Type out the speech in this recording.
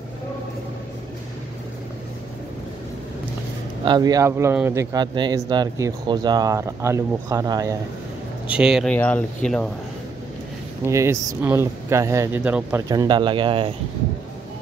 अभी आप लोगों को दिखाते हैं इस दर की खुजार आलू बुखारा आया है, 6 रियाल किलो। ये इस मुल्क का है जिधर ऊपर झंडा लगा है।